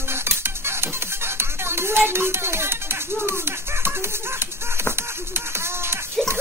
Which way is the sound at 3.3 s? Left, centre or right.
Right.